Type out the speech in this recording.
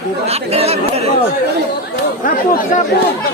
চাপুক চাপুক।